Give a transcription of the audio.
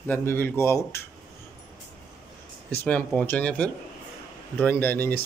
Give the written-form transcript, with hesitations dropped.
Then we will go out. इसमें हम पहुंचेंगे फिर ड्राइंग डाइनिंग।